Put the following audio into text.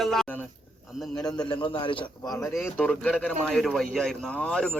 അന്ന് ഇങ്ങനെ ഒന്നുമില്ല, നിങ്ങളൊന്ന് ആലോചിച്ച വളരെ ദുർഘടകരമായ ഒരു വയ്യായിരുന്നു. ആരും.